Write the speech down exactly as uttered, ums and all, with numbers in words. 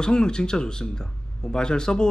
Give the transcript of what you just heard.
성능 진짜 좋습니다. 뭐 마샬 서보.